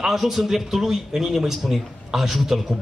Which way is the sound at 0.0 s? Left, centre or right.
Centre.